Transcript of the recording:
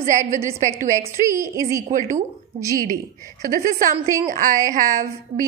Z with respect to x3 is equal to GD. So this is something I have been